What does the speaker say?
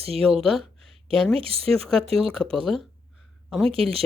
Yolda gelmek istiyor fakat yolu kapalı. Ama gelecek.